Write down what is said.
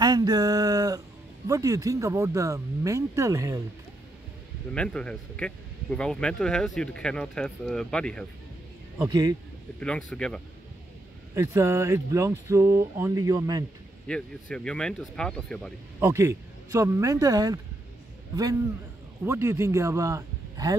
And what do you think about the mental health? The mental health, okay. Without mental health, you cannot have body health. Okay. It belongs together. It belongs to only your mental. Yeah, your mind is part of your body. Okay. So mental health, what do you think about health?